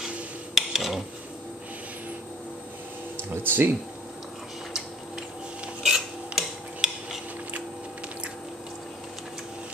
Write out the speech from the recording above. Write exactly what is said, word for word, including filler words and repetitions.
So let's see.